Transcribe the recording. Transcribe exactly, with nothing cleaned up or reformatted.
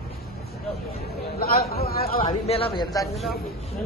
अब हामी मेलामा हेर्न जाने।